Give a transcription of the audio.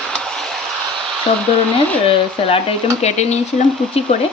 সব ধরনের salad item কেটে নিয়েছিলাম কুচি করে।